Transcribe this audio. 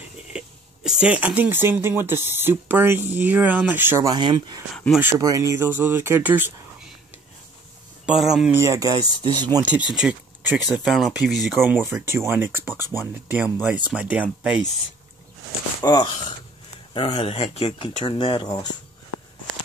I think same thing with the superhero. I'm not sure about him. I'm not sure about any of those other characters. But yeah, guys, this is one tips and tricks I found on PvZ Garden Warfare 2 on Xbox One. The damn lights my damn face. Ugh. I don't know how the heck you can turn that off.